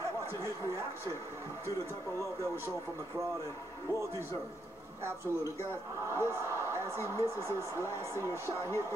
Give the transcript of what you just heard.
Watching his reaction to the type of love that was shown from the crowd, and well deserved. Absolutely, guys. This, as he misses his last single shot, he'll